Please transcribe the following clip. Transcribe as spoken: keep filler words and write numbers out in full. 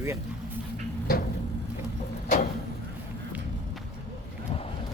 เว่น